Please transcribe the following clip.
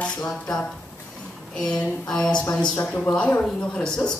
Locked up. And I asked my instructor, well, I already know how to silk.